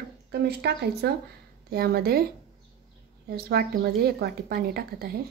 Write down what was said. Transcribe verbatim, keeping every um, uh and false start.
कमीच टाकायचं. यामध्ये याच वाटीमध्ये एक वाटी पाणी टाकत आहे.